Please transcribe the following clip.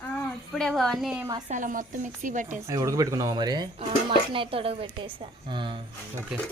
ఇప్పుడే అన్నీ మసాలా మొత్తం మిక్సీ పట్టేసి. అవి ఉడకబెట్టుకున్నావా మరి? మటన్ అయితే ఉడకబెట్టేసా. ఓకే.